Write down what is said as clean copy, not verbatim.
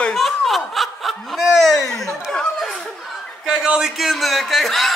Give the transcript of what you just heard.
Nee! Kijk al die kinderen, kijk.